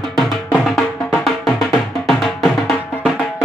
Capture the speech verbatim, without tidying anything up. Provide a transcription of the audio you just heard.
(no speech)